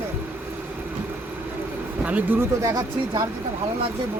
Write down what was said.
আমি দ্রুত দেখাচ্ছি, যার যেটা ভালো লাগবে।